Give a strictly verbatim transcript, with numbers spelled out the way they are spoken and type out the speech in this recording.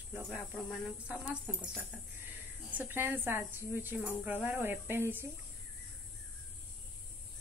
ବ୍ଲଗ୍ରେ ଆପଣମାନଙ୍କୁ ସମସ୍ତଙ୍କୁ ସ୍ୱାଗତ। ସୋ ଫ୍ରେଣ୍ଡସ୍, ଆଜି ହେଉଛି ମଙ୍ଗଳବାର ଓ ଏବେ ହେଇଛି।